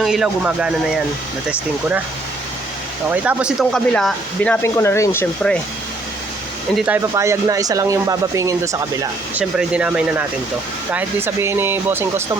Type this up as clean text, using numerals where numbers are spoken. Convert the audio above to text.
Yung ilaw gumagana na yan. Na-testing ko na. Okay, tapos itong kabila, binaping ko na rin, syempre. Hindi tayo papayag na isa lang yung babapingin doon sa kabila. Syempre, dinamay na natin to. Kahit di sabihin ni bossing customer,